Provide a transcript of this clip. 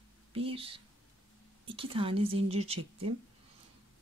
1, 2 tane zincir çektim.